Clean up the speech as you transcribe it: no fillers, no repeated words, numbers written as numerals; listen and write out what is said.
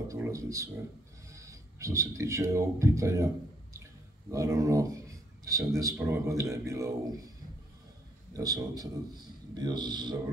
Ulaznicu. Što se tiče ovog pitanja, naravno, 71. godina je bila ja sam bio završio.